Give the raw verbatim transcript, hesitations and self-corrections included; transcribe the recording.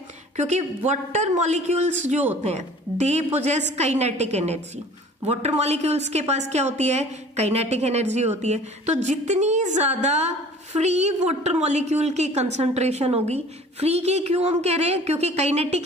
क्योंकि water molecules जो होते हैं they possess kinetic energy. Water molecules के पास क्या होती है? काइनेटिक एनर्जी होती है। तो जितनी ज्यादा free water molecule की कंसंट्रेशन होगी, फ्री के क्यों हम कह रहे हैं? क्योंकि काइनेटिक।